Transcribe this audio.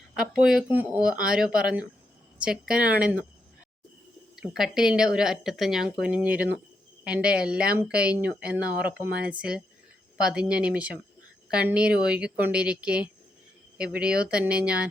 അപ്പോഴേക്കും ആരോ പറഞ്ഞു, ചെക്കനാണെന്നു. കട്ടിലിന്റെ ഒരു അറ്റത്ത് ഞാൻ കുനിഞ്ഞിരുന്നു. എന്റെ എല്ലാം കഴിഞ്ഞു എന്ന ഉറപ്പ് മനസ്സിൽ പതിഞ്ഞ നിമിഷം. കണ്ണീര് ഒഴുകിക്കൊണ്ടിരിക്കെ എവിടെയോ തന്നെ ഞാൻ.